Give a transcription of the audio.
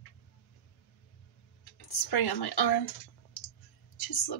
Spray on my arm. Just a little.